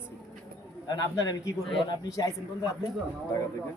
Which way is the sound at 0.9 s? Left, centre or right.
Left.